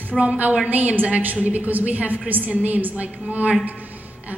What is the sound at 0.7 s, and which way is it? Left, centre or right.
A woman's voice, right.